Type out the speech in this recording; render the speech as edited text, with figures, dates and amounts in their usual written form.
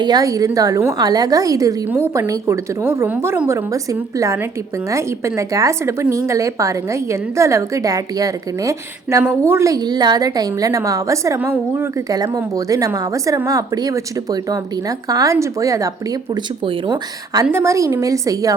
இருந்தாலும் அழகாக இது ரிமூவ் பண்ணி கொடுத்துரும். ரொம்ப ரொம்ப ரொம்ப சிம்பிளான டிப்புங்க. இப்போ இந்த கேஸ் அடுப்பு நீங்களே பாருங்கள் எந்த அளவுக்கு டேட்டியாக இருக்குன்னு. நம்ம ஊரில் இல்லாத டைமில் நம்ம அவசரமாக ஊருக்கு கிளம்பும் போது நம்ம அவசரமாக அப்படியே வச்சுட்டு போயிட்டோம் அப்படின்னா காஞ்சு போய் அது அப்படியே பிடிச்சி போயிடும். அந்த மாதிரி இனிமேல் செய்யாமல்.